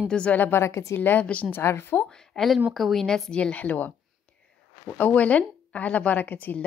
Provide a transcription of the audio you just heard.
ندوزو على بركة الله باش نتعرفوا على المكونات ديال الحلوة. واولا على بركة الله.